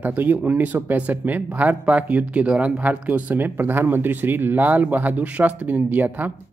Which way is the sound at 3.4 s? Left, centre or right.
Right.